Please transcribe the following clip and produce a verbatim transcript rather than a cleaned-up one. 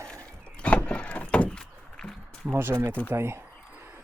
Możemy tutaj.